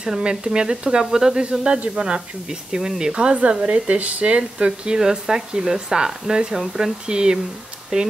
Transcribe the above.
Mi ha detto che ha votato i sondaggi, poi non ha più visti, quindi cosa avrete scelto? Chi lo sa, chi lo sa. Noi siamo pronti per